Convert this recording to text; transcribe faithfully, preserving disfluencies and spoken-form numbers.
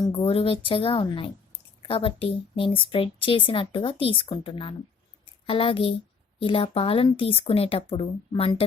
గోరువెచ్చగా ఉన్నాయి కాబట్టి నేను స్ప్రెడ్ చేసినట్టుగా తీసుకుంటున్నాను. అలాగే ఇలా పాలను తీసుకునేటప్పుడు మంట.